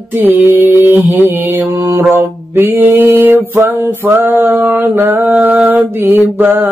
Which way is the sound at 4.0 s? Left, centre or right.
Right.